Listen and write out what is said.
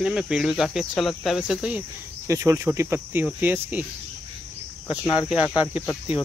में पेड़ भी काफ़ी अच्छा लगता है वैसे तो। ये छोटी छोटी पत्ती होती है इसकी, कचनार के आकार की पत्ती होती।